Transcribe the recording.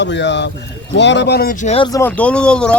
Abi ya. Bu arabanın içi her zaman dolu doldur.